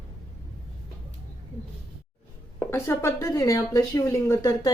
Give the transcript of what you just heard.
अशा पद्धतीने आपलं शिवलिंग तर.